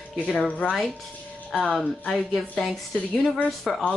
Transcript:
You're going to write, I give thanks to the universe for all